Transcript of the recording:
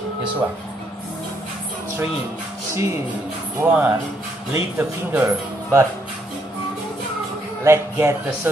Yeshua. 3, 2, 1. Leave the finger, but let's get the.